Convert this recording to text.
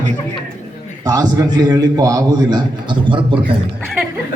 ತಾಸು ಗಂಟ್ಲೆ ಹೇಳಲಿಕ್ಕೂ ಆಗೋದಿಲ್ಲ, ಅದು ಹೊರಗೆ ಬರ್ತಾ ಇಲ್ಲ.